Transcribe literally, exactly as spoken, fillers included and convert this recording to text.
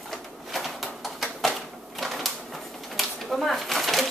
Let's scoop 'em up.